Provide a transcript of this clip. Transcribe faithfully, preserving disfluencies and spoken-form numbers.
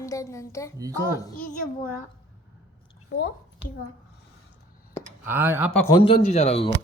안 됐는데? 이거. 어, 이게 뭐야? 뭐? 이거. 아, 아빠 건전지잖아, 그거.